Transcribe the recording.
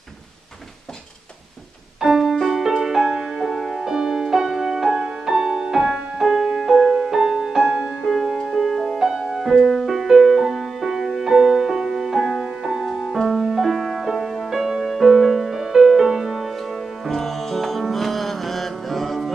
Oh, my love.